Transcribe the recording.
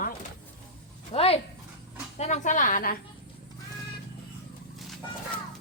เฮ้ย แต่น้องสลานะ